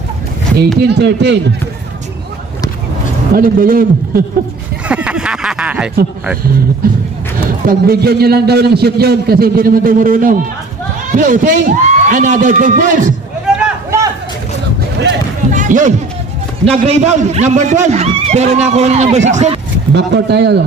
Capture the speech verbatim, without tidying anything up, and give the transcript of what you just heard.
eighteen thirteen. Alin ba yun? Pagbigyan niyo lang daw ng shoot yun kasi hindi naman daw marunong. Floating. Another two points. Yun. Nag-rebound. Number twelve. Pero nakuha ni number sixteen. Backcourt tayo.